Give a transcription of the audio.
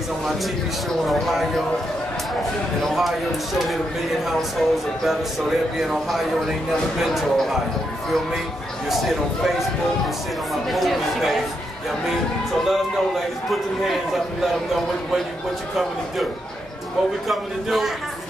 On my TV show in Ohio. In Ohio, the show hit a million households or better, so they'll be in Ohio and they never been to Ohio. You feel me? You see it on Facebook, you see it on my movement page. You know what I mean? So let them know, ladies, put your hands up and let them know what you're coming to do. What we coming to do?